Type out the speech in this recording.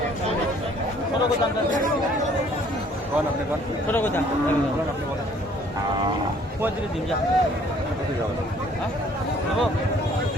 ছোট করে দাম। কোন আপনি কোন? ছোট করে দাম। বলেন, আপনি বলেন। 35 দিন যা। হ্যাঁ, দেবো।